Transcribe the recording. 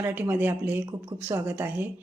मराठीमध्ये आपले खूप खूप स्वागत आहे.